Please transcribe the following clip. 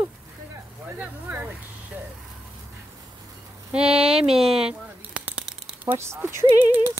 Why does it smell like shit? Hey, man. Watch the trees.